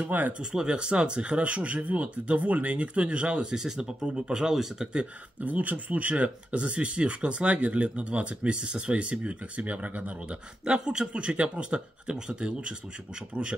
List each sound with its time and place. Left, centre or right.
0.0 s speech: right
0.4 s speech: centre
3.5 s speech: centre
5.4 s speech: right
10.6 s speech: right